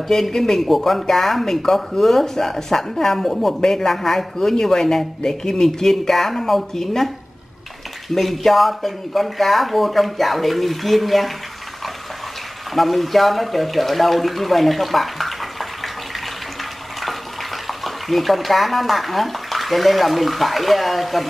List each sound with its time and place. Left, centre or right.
0.1 s a man's voice: centre
8.1 s speech: centre
12.7 s speech: centre
17.0 s speech: centre